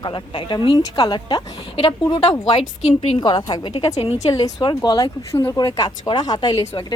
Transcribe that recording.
কালারটা, এটা মিন্ট কালারটা, এটা পুরোটা white skin print করা থাকবে, ঠিক আছে? নিচের লেস ওয়ার্ক, গলায় খুব সুন্দর করে কাজ করা, হাতায় লেস ওয়ার্ক। এটা।